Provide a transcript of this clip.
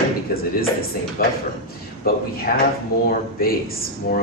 Because it is the same buffer, but we have more base, more